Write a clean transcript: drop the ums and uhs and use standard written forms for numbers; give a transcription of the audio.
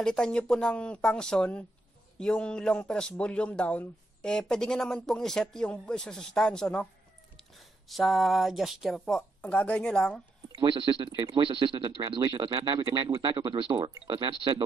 Palitan nyo po ng function yung long press volume down, eh pwede nga naman pong iset yung voice assistance, ano, sa gesture po. Ang gagawin nyo lang, Voice assistant, voice assistant and translation, advanced navigate language backup and restore. Advanced set.